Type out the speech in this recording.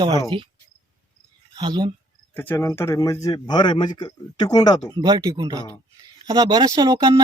वाढती. अजून? त्याच्यानंतर म्हणजे भर आहे, म्हणजे टिकून राहतो. भर टिकून राहतो. आता बऱ्याचशा लोकांना.